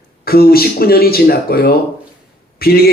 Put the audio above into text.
그 19년이 지났고요. 빌.